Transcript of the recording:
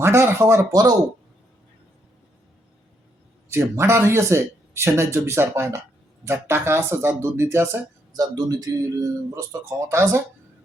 Murder হওয়ার পরেও যে মার্ডার হয়েছে সে ন্যায্য বিচার পায় না। যার টাকা আছে, যার দুর্নীতি আছে, যার দুর্নীতিগ্রস্ত ক্ষমতা আছে,